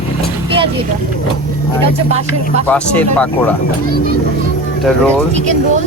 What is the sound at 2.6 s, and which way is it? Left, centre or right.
Speech, centre.